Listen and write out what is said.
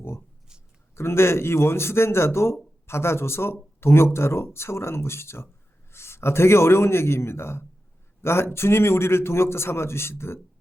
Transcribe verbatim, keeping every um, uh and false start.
그런데 이 원수된 자도 받아줘서 동역자로 세우라는 것이죠. 아, 되게 어려운 얘기입니다. 그러니까 주님이 우리를 동역자 삼아 주시듯.